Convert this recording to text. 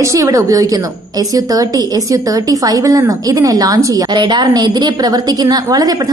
Russia ഇവിടെ ഉപയോഗിക്കുന്നു. Su-30, Su-35 നിന്നും ഇതിനെ ലോഞ്ച് ചെയ്യാം. റഡാറിനെതിരെ പ്രവർത്തിക്കുന്ന വളരെ